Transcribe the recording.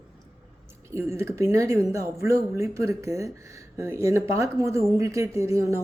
இதுக்கு பின்னாடி வந்து அவ்வளோ உழைப்பு இருக்குது. என்னை பார்க்கும்போது உங்களுக்கே தெரியும். நான்.